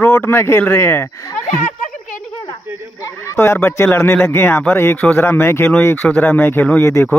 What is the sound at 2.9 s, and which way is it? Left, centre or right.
Speech, left.